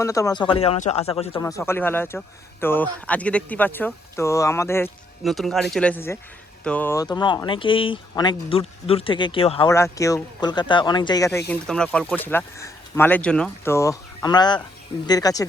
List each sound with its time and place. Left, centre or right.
0.0 s speech: centre